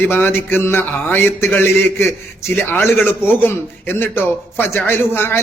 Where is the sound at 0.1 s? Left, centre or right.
Left.